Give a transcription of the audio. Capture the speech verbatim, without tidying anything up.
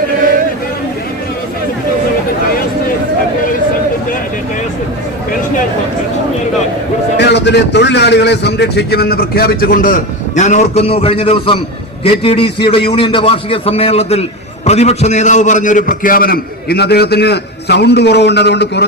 കേരളത്തിലെ തൊഴിലാളികളെ സംരക്ഷിക്കുമെന്ന് പ്രഖ്യാപിച്ചുകൊണ്ട്, ഞാൻ ഓർക്കുന്നു, കഴിഞ്ഞ ദിവസം K T D സിയുടെ യൂണിയന്റെ വാർഷിക സമ്മേളനത്തിൽ പ്രതിപക്ഷ നേതാവ് പറഞ്ഞ ഒരു പ്രഖ്യാപനം. ഇന്ന് അദ്ദേഹത്തിന് സൗണ്ട് കുറവുണ്ട്, അതുകൊണ്ട്.